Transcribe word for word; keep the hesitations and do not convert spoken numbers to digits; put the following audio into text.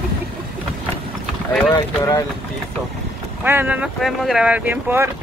Ahí voy a quebrar el piso. Bueno, no nos podemos grabar bien porque